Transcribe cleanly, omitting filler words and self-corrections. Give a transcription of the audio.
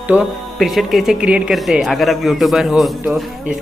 तो प्रीसेट कैसे क्रिएट करते हैं, अगर आप यूट्यूबर हो तो।